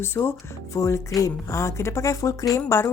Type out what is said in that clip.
Susu full cream. Ha, kena pakai full cream baru.